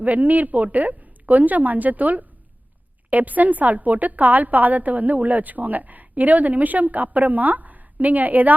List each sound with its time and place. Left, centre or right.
0.0 s a woman's voice: right